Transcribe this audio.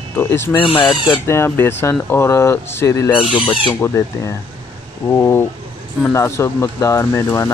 तो इसमें हम ऐड करते हैं बेसन और सेरेलैक जो बच्चों को देते हैं वो मुनासिब मकदार में जो है ना।